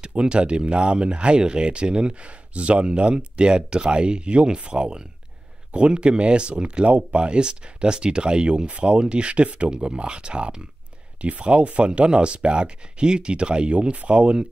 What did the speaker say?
Unter dem Namen Heilrätinnen, sondern der drei Jungfrauen. Grundgemäß und glaubbar ist, dass die drei Jungfrauen die Stiftung gemacht haben. Die Frau von Donnersberg hielt die drei Jungfrauen.